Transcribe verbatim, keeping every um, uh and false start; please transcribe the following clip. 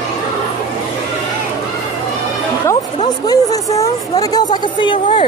Don't, don't squeeze it, sis. Let it go so I can see your work.